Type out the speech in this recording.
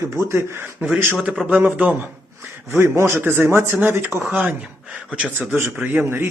Бути, вирішувати проблеми вдома. Ви можете займатися навіть коханням, хоча це дуже приємна річ.